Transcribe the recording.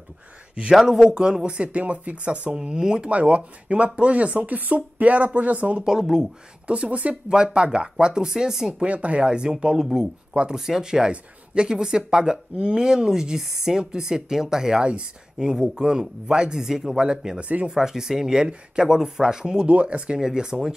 Já no Volcano você tem uma fixação muito maior e uma projeção que supera a projeção do Polo Blue. Então se você vai pagar R$ 450 em um Polo Blue, R$ 400, e aqui você paga menos de R$ 170 em um Volcano, vai dizer que não vale a pena. Seja um frasco de 100 ml, que agora o frasco mudou, essa aqui é a minha versão.